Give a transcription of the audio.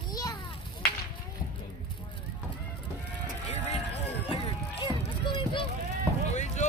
Yeah. Aaron, oh, Aaron. Aaron, let's go, Angel. Go, Angel.